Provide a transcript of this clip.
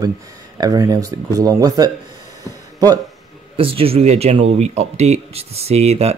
and everything else that goes along with it. But this is just really a general wee update, just to say that